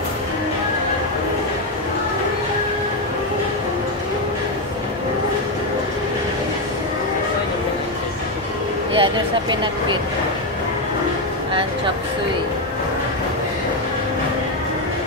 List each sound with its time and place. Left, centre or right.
8.9 s speech: centre